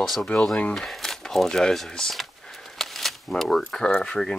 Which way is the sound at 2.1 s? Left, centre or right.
Centre.